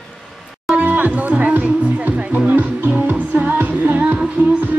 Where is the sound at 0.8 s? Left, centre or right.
Right.